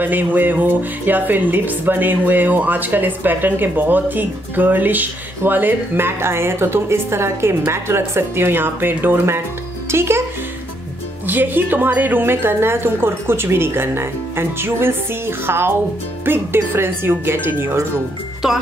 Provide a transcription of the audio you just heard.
बने हुए हो या फिर लिप्स बने हुए हो। आजकल इस पैटर्न के बहुत ही गर्लिश वाले मैट आए हैं, तो तुम इस तरह के मैट रख सकती हो यहाँ पे, डोर मैट, ठीक है। यही तुम्हारे रूम में करना है तुमको और कुछ भी नहीं करना है। And you will see how big difference you get in your room. तो।